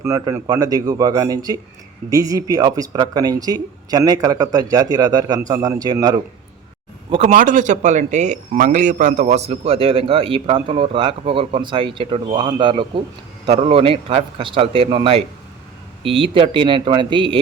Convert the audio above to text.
ఉన్నటువంటి కొండ దిగువ భాగా నుంచి డీజీపీ ఆఫీస్ ప్రక్క నుంచి చెన్నై కలకత్తా జాతీయ రహదారికి అనుసంధానం చేయనున్నారు. ఒక మాటలో చెప్పాలంటే మంగళగిరి ప్రాంత వాసులకు, అదేవిధంగా ఈ ప్రాంతంలో రాకపోకలు కొనసాగించేటువంటి వాహనదారులకు త్వరలోనే ట్రాఫిక్ కష్టాలు తీరనున్నాయి. ఈ E13 అనేటువంటిది.